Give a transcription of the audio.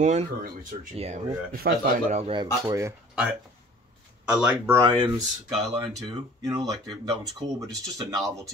One? Currently searching for. Yeah, Well, if I find it, I'll grab it for you. I like Brian's Skyline too. You know, like that one's cool, but it's just a novelty.